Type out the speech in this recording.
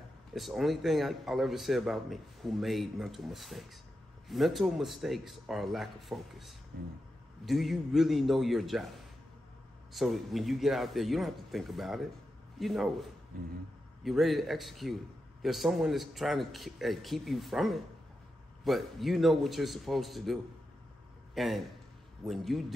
It's the only thing I'll ever say about me who made mental mistakes. Mental mistakes are a lack of focus. Do you really know your job? So when you get out there, you don't have to think about it. You know it. You're ready to execute it. There's someone that's trying to keep you from it, but you know what you're supposed to do. And when you